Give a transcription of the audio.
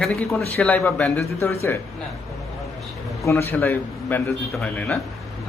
এখানে কি কোনো সেলাই বা ব্যান্ডেজ দিতে হয়েছে? না, কোনো ধরনের সেলাই। কোনো সেলাই ব্যান্ডেজ দিতে হয় নাই না?